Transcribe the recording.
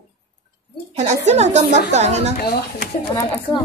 هنقسمها كام مقطع هنا؟ أنا هنقسمها.